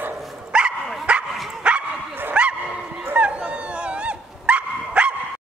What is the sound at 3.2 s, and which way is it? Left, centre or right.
Dog, right.